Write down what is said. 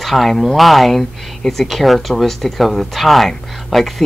Timeline, it's a characteristic of the time. Like